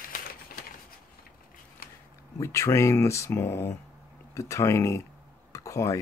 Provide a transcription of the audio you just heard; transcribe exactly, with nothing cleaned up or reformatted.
We train the small, the tiny, the quiet.